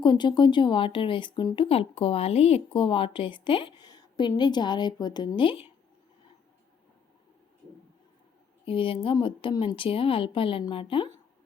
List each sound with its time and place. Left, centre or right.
0.0 s speech: centre
8.6 s speech: left